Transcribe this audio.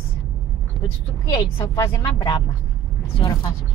Eu disse, o que é? Ele disse, vou fazer uma braba. A senhora faz.